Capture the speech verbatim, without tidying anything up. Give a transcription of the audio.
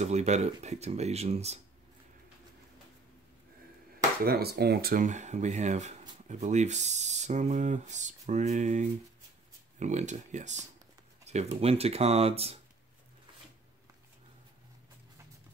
Better at Pict Invasions. So that was autumn, and we have, I believe, summer, spring, and winter. Yes. So you have the winter cards.